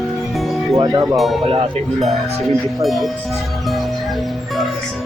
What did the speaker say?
Kuha Davao, kalahati nila, 75. Oh.